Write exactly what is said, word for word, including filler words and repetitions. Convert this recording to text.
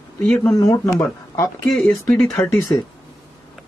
तो ये note number आपके S P D thirty से।